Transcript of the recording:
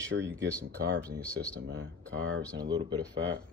Sure you get some carbs in your system, man. Carbs and a little bit of fat.